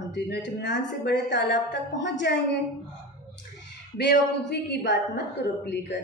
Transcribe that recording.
हम तीनों इत्मीनान से बड़े तालाब तक पहुंच जाएंगे। बेवकूफ़ी की बात मत करो प्लीकर।